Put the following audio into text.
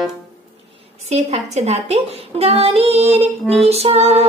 সে থাকছে ধাতে, গানের নিশা।